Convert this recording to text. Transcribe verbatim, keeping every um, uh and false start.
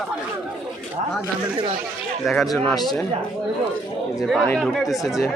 দেখার জন্য আসছে। এই যে পানি ঢুকতেছে যে।